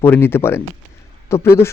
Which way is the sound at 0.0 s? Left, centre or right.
Centre.